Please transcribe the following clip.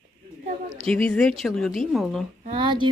Cevizleri çalıyor değil mi oğlum? Ha.